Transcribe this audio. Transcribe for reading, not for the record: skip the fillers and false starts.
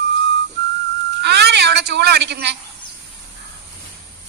ആരാ അവിടെ ചൂളം അടിക്കുന്നേ?